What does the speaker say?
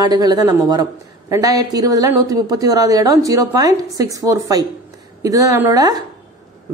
நாடுகளில் தான் நம்ம வரோம். 2020 131வது இடம், 0.645. இதுதான் நம்மளோட.